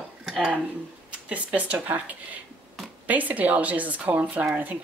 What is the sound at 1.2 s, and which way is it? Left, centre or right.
Speech, right.